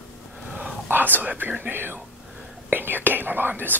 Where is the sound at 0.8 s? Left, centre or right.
Right.